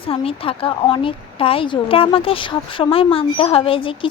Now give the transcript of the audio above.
স্বামী থাকা অনেকটাই জরুরি। এটা আমাকে সব সময় মানতে হবে যে।